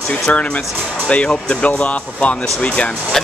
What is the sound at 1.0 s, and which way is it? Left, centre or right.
Speech, left.